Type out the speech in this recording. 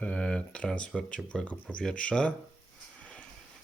Transfer ciepłego powietrza.